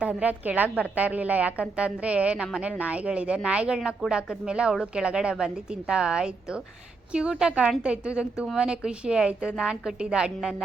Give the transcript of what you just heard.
ಅಂದರೆ ಅದು ಕೆಳಗೆ ಬರ್ತಾ ಇರಲಿಲ್ಲ. ಯಾಕಂತಂದರೆ ನಮ್ಮ ಮನೇಲಿ ನಾಯಿಗಳಿದೆ. ನಾಯಿಗಳನ್ನ ಕೂಡ ಹಾಕಿದ್ಮೇಲೆ ಅವಳು ಕೆಳಗಡೆ ಬಂದು ತಿಂತಾ ಇತ್ತು. ಕ್ಯೂಟಾಗಿ ಕಾಣ್ತಾ ಇತ್ತು. ನಂಗೆ ತುಂಬಾ ಖುಷಿ ಆಯಿತು ನಾನು ಕೊಟ್ಟಿದ್ದ ಹಣ್ಣನ್ನು.